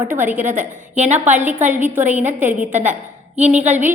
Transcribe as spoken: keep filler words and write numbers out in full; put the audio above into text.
வருகிறது என பள்ளிக் கல்வித்துறையினர் தெரிவித்தனர். இந்நிகழ்வில்.